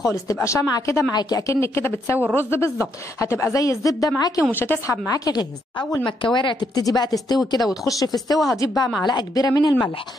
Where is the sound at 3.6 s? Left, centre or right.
Left.